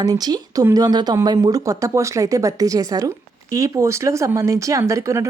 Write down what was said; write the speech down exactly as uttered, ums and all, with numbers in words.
సంబంధించి తొమ్మిది వందల తొంభై మూడు కొత్త పోస్టులు అయితే భర్తీ చేశారు. ఈ పోస్టులకు సంబంధించి అందరికీ ఉన్నటువంటి.